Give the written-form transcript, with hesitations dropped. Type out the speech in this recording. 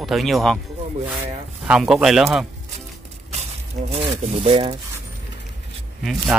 Thử nhiều hơn. Không, cốt này lớn hơn. 13. Ừ,